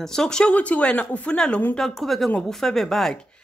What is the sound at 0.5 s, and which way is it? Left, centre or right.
Speech, left.